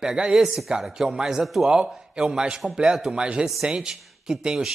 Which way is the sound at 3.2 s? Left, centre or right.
Centre.